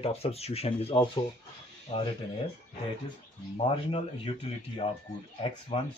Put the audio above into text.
Of substitution is also written as, that is marginal utility of good x1.